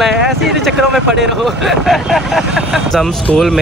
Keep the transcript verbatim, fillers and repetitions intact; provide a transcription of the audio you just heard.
ऐसे ही चक्करों में पड़े रहो। हम स्कूल में।